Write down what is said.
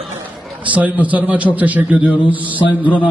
Sayın Muhtarıma çok teşekkür ediyoruz. Sayın Duran.